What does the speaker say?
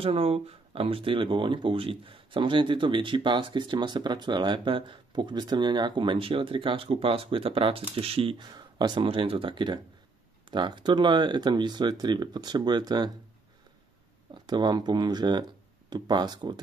Otevřenou a můžete ji libovolně použít. Samozřejmě tyto větší pásky, s těma se pracuje lépe, pokud byste měli nějakou menší elektrikářskou pásku, je ta práce těžší, ale samozřejmě to taky jde. Tak, tohle je ten výsledek, který vy potřebujete a to vám pomůže tu pásku.